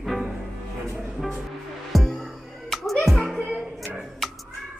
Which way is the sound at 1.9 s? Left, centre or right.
Centre.